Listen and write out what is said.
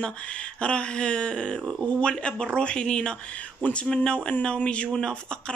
راه هو الاب الروحي لينا، ونتمناو انهم يجونا في أقرب.